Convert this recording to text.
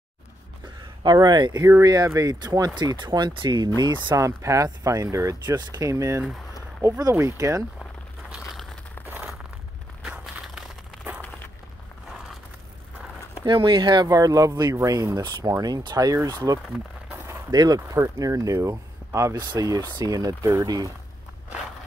All right, here we have a 2020 Nissan Pathfinder. It just came in over the weekend. And we have our lovely rain this morning. Tires look pert near new. Obviously, you're seeing a dirty